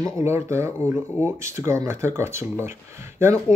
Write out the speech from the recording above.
Onlar da o istiqamətə qaçırlar. Yəni.